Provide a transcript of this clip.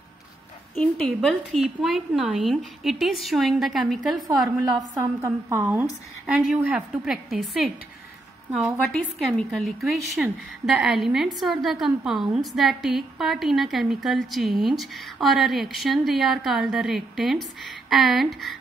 In table 3.9, it is showing the chemical formula of some compounds and you have to practice it. Now, what is chemical equation? The elements or the compounds that take part in a chemical change or a reaction, they are called the reactants, and